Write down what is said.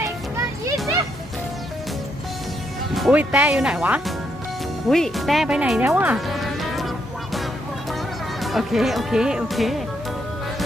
อุ้ยแต้อยู่ไหนวะ อุ้ยแต้ไปไหนแล้วอ่ะ โอเค โอเค โอเค